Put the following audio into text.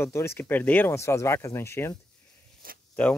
Produtores que perderam as suas vacas na enchente. Então,